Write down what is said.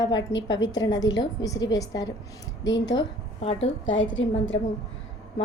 వాటిని పవిత్ర నదిలో విసిరివేస్తారు. దీంతో పాటు గాయత్రి మంత్రము.